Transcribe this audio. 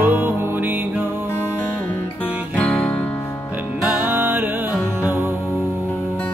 Holding on, for you are not alone.